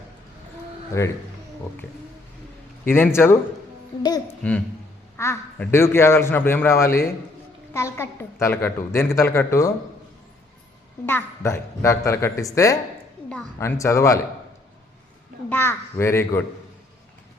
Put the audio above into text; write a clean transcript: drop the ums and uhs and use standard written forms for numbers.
Ready, okay. ఇదేంటి చదువు? డ్. ఆ. డ్యూకి ఆగాల్సినప్పుడు ఏం రావాలి? తలకట్టు. తలకట్టు. దేనికి తలకట్టు? డా. డాయ్. డాక్ తలకట్టిస్తే డా. అని చదవాలి. డా. Very good.